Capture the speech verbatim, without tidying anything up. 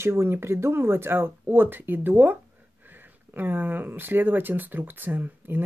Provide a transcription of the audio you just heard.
Ничего не придумывать, а от и до э, следовать инструкциям.